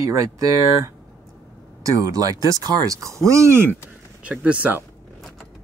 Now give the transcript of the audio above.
Right there. Dude, like, this car is clean. Check this out.